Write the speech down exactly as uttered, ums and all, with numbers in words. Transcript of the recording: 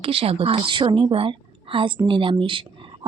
স্বাগত। আজ শনিবার, আজ নিরামিষ।